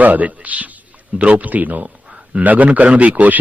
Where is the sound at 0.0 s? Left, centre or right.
Right.